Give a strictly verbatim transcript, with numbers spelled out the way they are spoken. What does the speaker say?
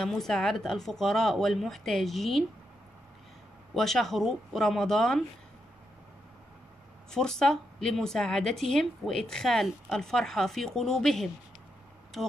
مساعدة الفقراء والمحتاجين، وشهر رمضان فرصة لمساعدتهم وإدخال الفرحة في قلوبهم.